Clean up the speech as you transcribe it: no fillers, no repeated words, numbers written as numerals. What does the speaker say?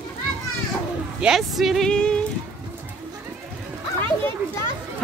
Yes, sweetie.